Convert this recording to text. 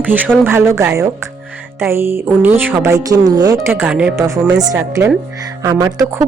ভীষণ ভালো গায়ক, তাই উনি সবাইকে নিয়ে একটা গানের পারফরমেন্স রাখলেন। আমার তো খুব।